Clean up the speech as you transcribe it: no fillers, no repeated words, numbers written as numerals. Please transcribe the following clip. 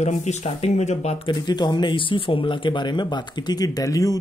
की स्टार्टिंग में जब बात करी थी तो हमने इसी फॉर्मूला के बारे में बात की थी कि del U